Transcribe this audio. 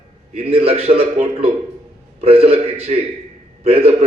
ఇన్ని లక్షల కోట్లు ప్రజలకు ఇచ్చి పేద.